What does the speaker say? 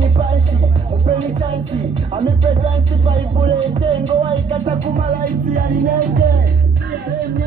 Panshi mupeni chansi amipe dansi paipule itengo waikata kumalaiti yalineke.